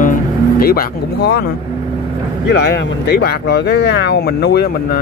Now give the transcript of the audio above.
Chỉ bạc cũng khó nữa. Với lại mình chỉ bạc rồi cái ao mình nuôi mình.